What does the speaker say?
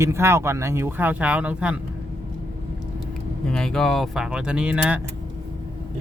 กินข้าวก่อนนะ หิวข้าวเช้านะทุกท่าน ยังไงก็ฝากไว้เท่านี้นะ